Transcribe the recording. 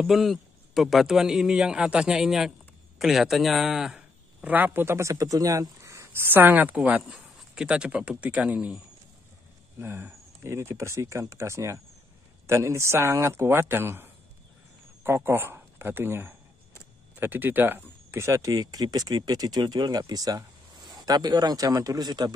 Walaupun bebatuan ini yang atasnya ini kelihatannya rapuh, tapi sebetulnya sangat kuat. Kita coba buktikan ini. Nah, ini dibersihkan bekasnya. Dan ini sangat kuat dan kokoh batunya. Jadi tidak bisa digripis-gripis, dicul-cul, nggak bisa. Tapi orang zaman dulu sudah